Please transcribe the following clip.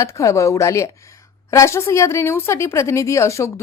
खळबळ उडाली आहे. राष्ट्र सह्याद्री न्यूजसाठी प्रतिनिधी अशोक.